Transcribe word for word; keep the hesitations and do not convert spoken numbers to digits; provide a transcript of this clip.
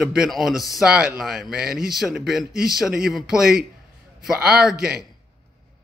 Have been on the sideline, man. He shouldn't have been, he shouldn't have even played for our game.